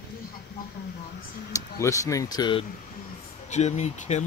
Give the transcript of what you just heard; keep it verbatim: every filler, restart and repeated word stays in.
Listening to Jimmy Kimmel.